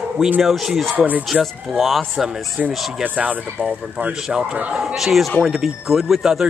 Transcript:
We know she is going to just blossom as soon as she gets out of the Baldwin Park shelter. She is going to be good with other